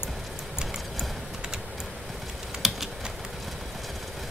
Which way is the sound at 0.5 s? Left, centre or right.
Centre.